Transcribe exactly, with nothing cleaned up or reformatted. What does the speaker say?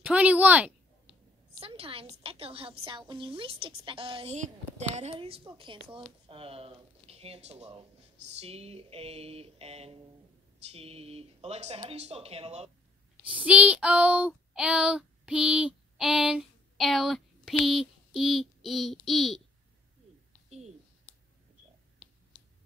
Twenty-one. Sometimes Echo helps out when you least expect it. Uh, hey, Dad, how do you spell cantaloupe? Uh, cantaloupe. C A N T. Alexa, how do you spell cantaloupe? C O L P N L P E E E. E.